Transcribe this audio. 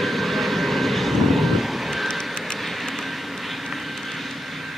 (no speech)